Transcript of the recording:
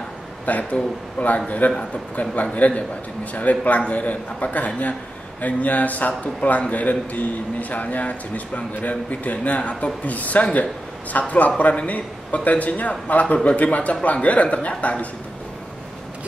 Entah itu pelanggaran atau bukan pelanggaran ya Pak Adit. Misalnya pelanggaran, apakah hanya satu pelanggaran di misalnya jenis pelanggaran pidana, atau bisa nggak satu laporan ini potensinya malah berbagai macam pelanggaran ternyata di situ?